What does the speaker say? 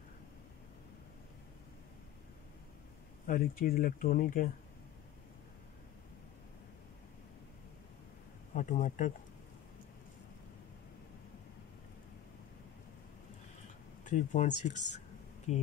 हर एक चीज़ इलेक्ट्रॉनिक है, ऑटोमेटिक। 3.6 की।